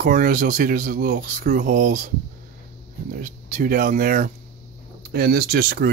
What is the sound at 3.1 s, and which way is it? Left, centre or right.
Speech, right.